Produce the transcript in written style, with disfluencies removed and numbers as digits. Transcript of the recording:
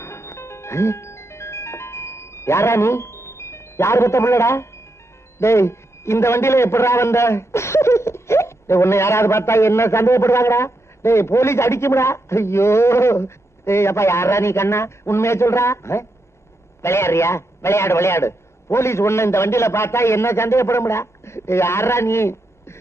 யாரா நீ? யார் பத்த புள்ளடா? டேய், இந்த வண்டியில எப்படிடா வந்த? டேய், உன்னை யாராவது பார்த்தா என்ன சந்தேகப்படுவாங்கடா. டேய், போலீஸ் அடிக்கும்டா. ஐயோ, டேய் அப்பா, யாரா நீ கண்ணா? உண்மையா சொல்றா? விளையாடுறியா? விளையாடு விளையாடு. போலீஸ் உன்னை இந்த வண்டியில பார்த்தா என்ன சந்தேகப்படும்டா. டேய், யாரா நீ?